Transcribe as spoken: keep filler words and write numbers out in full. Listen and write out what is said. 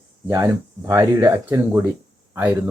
ഞാനും ഭാര്യയുടെ അച്ഛനും കൂടി ആയിരുന്നു.